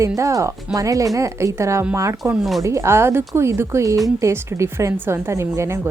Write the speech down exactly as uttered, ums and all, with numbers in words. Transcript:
ಮನೇಲೇ ಈ ಥರ ಮಾಡ್ಕೊಂಡು ನೋಡಿ, ಅದಕ್ಕೂ ಇದಕ್ಕೂ ಏನು ಟೇಸ್ಟ್ ಡಿಫ್ರೆನ್ಸು ಅಂತ ನಿಮಗೇನೆ.